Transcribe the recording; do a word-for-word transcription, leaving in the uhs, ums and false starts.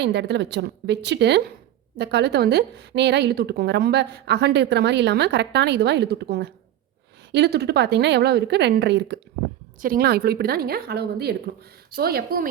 இந்த இடத்துல வச்சிடணும். வச்சுட்டு இந்த கழுத்தை வந்து நேராக இழுத்து விட்டுக்கோங்க. ரொம்ப அகண்டு இருக்கிற மாதிரி இல்லாமல் கரெக்டான இதுவாக இழுத்து விட்டுக்கோங்க. இழுத்து விட்டுட்டு பார்த்தீங்கன்னா எவ்வளோ இருக்குது? ரெண்டரை இருக்குது. சரிங்களா? இவ்வளோ இப்படி தான் நீங்கள் அளவு வந்து எடுக்கணும். ஸோ எப்போவுமே.